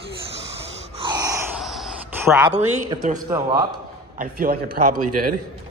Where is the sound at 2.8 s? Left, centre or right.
Right.